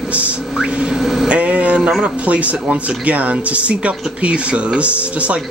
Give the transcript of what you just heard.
And I'm going to place it once again to sync up the pieces, just like